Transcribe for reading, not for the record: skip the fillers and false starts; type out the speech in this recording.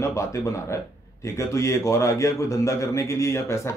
ना बातें बना रहा है, ठीक है। तो ये एक और आ गया कोई धंधा करने के लिए या पैसा।